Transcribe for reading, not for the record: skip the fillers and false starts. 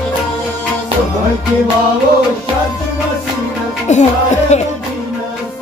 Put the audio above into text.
صبح کی واو شر چھُ مسیٖنس شاہ مدیٖنس۔